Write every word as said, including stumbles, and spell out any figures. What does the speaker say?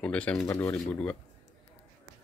Desember dua ribu dua.